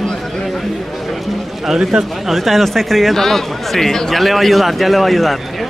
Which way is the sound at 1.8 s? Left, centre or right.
Right.